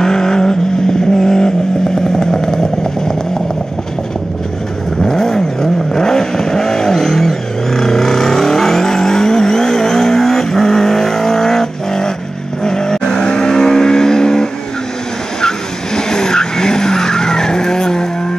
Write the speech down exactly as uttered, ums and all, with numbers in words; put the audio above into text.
(no speech)